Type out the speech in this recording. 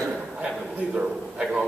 I happen to believe their economic.